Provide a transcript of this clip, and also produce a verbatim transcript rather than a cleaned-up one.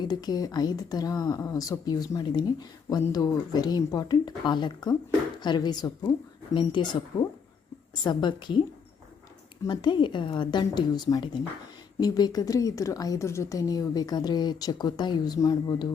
ಇದಕ್ಕೆ ಐದು ಥರ ಸೊಪ್ಪು ಯೂಸ್ ಮಾಡಿದ್ದೀನಿ. ಒಂದು ವೆರಿ ಇಂಪಾರ್ಟೆಂಟ್ ಪಾಲಕ್, ಹರವೆ ಸೊಪ್ಪು, ಮೆಂತ್ಯ ಸೊಪ್ಪು, ಸಬ್ಬಕ್ಕಿ ಮತ್ತು ದಂಟು ಯೂಸ್ ಮಾಡಿದ್ದೀನಿ. ನೀವು ಬೇಕಾದರೆ ಇದ್ರ ಐದ್ರ ಜೊತೆ ನೀವು ಬೇಕಾದರೆ ಚಕೋತ ಯೂಸ್ ಮಾಡ್ಬೋದು.